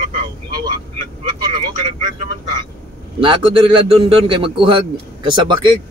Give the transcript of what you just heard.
Lakaw, muhawa. Naglakaw na mo, kay nag-drive naman ka. Na ako diri la dondon kay magkuhag kasabakik.